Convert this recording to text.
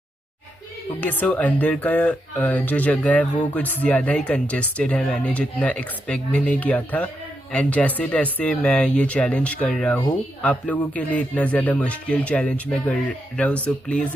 Okay, सो अंदर का जो जगह है वो कुछ ज़्यादा ही कंजेस्टेड है, मैंने जितना एक्सपेक्ट भी नहीं किया था। एंड जैसे तैसे मैं ये चैलेंज कर रहा हूँ, आप लोगों के लिए इतना ज़्यादा मुश्किल चैलेंज मैं कर रहा हूँ, सो प्लीज़।